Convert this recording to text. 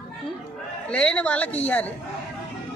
లేని వాళ్ళకి ఇవ్వాలి.